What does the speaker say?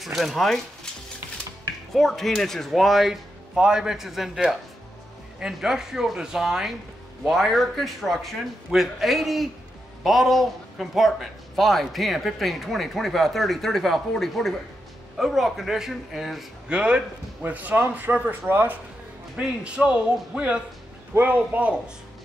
In height, 14 inches wide, 5 inches in depth. Industrial design, wire construction with 80 bottle compartment. 5, 10, 15, 20, 25, 30, 35, 40, 45. Overall condition is good with some surface rust, being sold with 12 bottles.